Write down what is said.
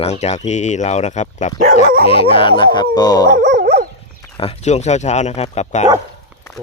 หลังจากที่เรานะครับกลับมาจากแห่งานนะครับก็ ช่วงเช้าๆนะครับกับการ